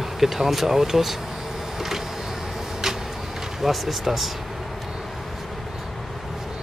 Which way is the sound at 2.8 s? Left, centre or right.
Centre.